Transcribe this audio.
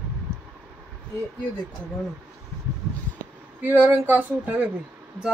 ये देखो बहनों, पीला रंग का सूट है बेबे।